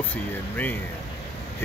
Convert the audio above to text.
And man.